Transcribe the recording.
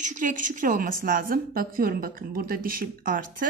Küçük R küçük R olması lazım. Bakıyorum, bakın burada dişi artı.